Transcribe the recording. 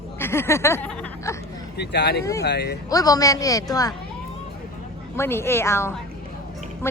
พี่จ๋านี่คือไผ อุ้ยบอแมนเอตัวเมื่อนี้เอเอา